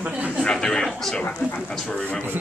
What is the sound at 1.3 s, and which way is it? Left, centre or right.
Speech, left.